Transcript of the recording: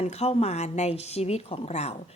เข้ามาในชีวิตของเรา